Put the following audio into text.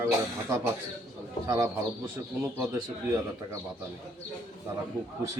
করে ভাতা পাচ্ছে। সারা ভারতবর্ষের কোনো প্রদেশে 2000 টাকা ভাতা নেই। তারা খুব খুশি।